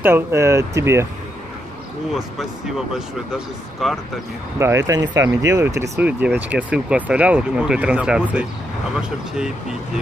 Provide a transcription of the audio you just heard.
Это тебе. О, спасибо большое, даже с картами. Да, это они сами делают, рисуют, девочки. Я ссылку оставлял на той трансляции. О вашем чаепитии.